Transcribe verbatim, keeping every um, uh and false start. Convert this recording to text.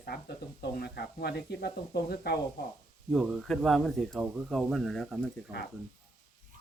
สามตัวตรงๆนะครับงวดนี้คิดว่าตรงๆคือเก่าบ่พ่อ อยู่ก็คิดว่ามันสิเข้าคือเก่ามันนั่นแหล้วก็มันสิเข้าขึ้น